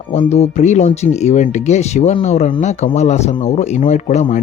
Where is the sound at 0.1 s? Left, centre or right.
Left.